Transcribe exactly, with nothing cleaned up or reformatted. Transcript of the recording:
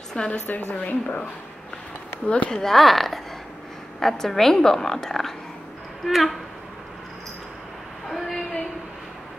Just noticed there's a rainbow. Look at that. That's a rainbow Malta. I'm leaving.